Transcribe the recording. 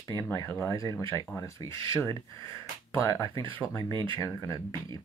Expand my horizon, which I honestly should, but I think this is what my main channel is going to be.